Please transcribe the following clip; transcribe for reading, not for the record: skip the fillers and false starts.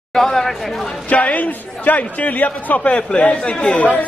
James, Julie, up the top here, please. Thank you.